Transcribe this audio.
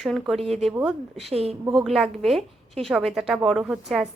করিয়ে দেব, সেই ভোগ লাগবে, সেই সবেদাটা বড় হচ্ছে।